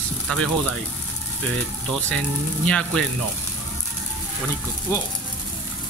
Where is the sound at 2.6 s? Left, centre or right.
Centre.